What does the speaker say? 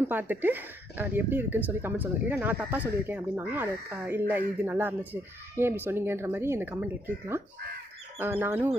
பார்த்துட்டு அது எப்படி இருக்குன்னு சொல்லி கமெண்ட் சொல்லுங்கள். இல்லை நான் தப்பாக சொல்லியிருக்கேன் அப்படின்னாலும் அதை இல்லை இது நல்லா இருந்துச்சு ஏன் இப்படி சொன்னீங்கன்ற மாதிரி இந்த கமெண்ட்டில் கேட்கலாம். நானும்.